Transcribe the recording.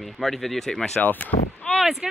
Me. I'm already videotaped myself. Oh, it's gonna